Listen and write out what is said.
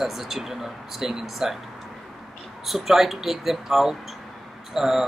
As the children are staying inside. So try to take them out.